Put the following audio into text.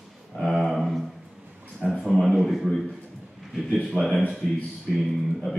And for MyNordic Group, digital identity's been a big